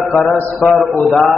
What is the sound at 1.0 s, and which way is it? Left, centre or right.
Speech, centre.